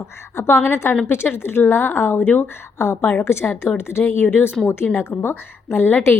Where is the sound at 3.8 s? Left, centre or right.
Left.